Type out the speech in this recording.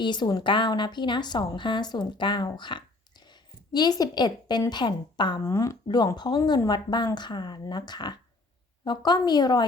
ปี 09 นะพี่นะ 2509 ค่ะ 21 เป็นแผ่นปั๊มหลวงพ่อเงินวัดบางคลานนะคะ แล้วก็มีรอย